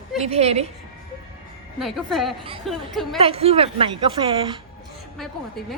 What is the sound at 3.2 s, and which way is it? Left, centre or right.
A woman's voice, centre.